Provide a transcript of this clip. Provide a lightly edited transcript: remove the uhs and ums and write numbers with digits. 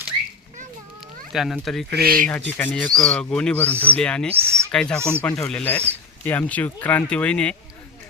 त्यानंतर इकडे ह्या ठिकाणी एक गोणी भरून ठेवली आहे आणि काही झाकून पण ठेवलेलं आहे. ही आमची क्रांती वहिनी आहे.